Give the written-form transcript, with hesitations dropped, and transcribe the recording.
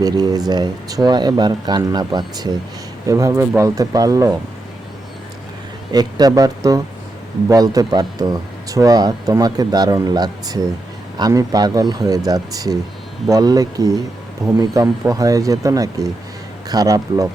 বেরিয়ে যায়। ছোঁয়া এবার কান্না পাচ্ছে। এভাবে বলতে পারল? একটাবার তো বলতে পারত, ছোঁয়া তোমাকে দারুণ লাগছে, আমি পাগল হয়ে যাচ্ছি। বললে কি ভূমিকম্প হয়ে যেত নাকি? খারাপ লোক।